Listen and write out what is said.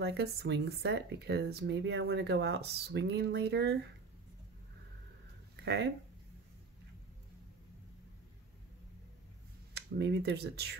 Like a swing set because maybe I want to go out swinging later. Okay. Maybe there's a tree.